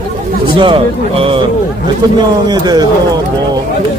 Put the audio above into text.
우리가 대통령에 대해서 뭐.